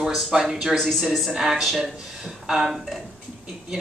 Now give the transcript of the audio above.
Endorsed by New Jersey Citizen Action. You